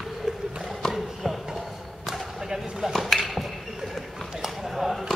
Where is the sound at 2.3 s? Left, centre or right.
Centre.